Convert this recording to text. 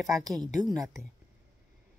If I can't do nothing?